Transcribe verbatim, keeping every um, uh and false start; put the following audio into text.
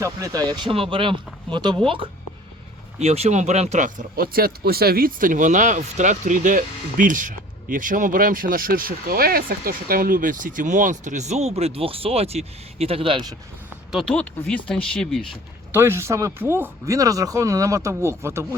Плита, якщо ми беремо мотоблок і якщо ми беремо трактор, оця ося відстань, вона в тракторі йде більше. Якщо ми беремо ще на ширших колесах, то що там люблять всі ті монстри, зубри, двохсоті і так далі, то тут відстань ще більше. Той же самий плуг, він розрахований на мотоблок. Мотоблок.